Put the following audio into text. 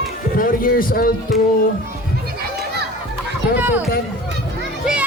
4 years old to 4 to 10.